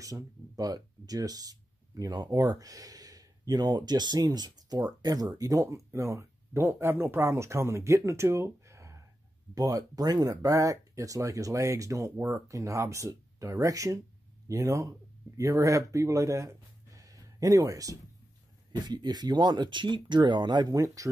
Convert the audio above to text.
But just, you know, or, you know, it just seems forever. You don't, you know, don't have no problems coming and getting the tool, but bringing it back, it's like his legs don't work in the opposite direction. You know, you ever have people like that? Anyways, if you want a cheap drill, and I've went through